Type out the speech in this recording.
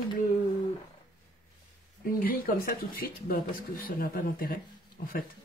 Une grille comme ça tout de suite, bah, parce que ça n'a pas d'intérêt en fait.